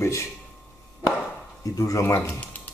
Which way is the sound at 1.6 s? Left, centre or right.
Left.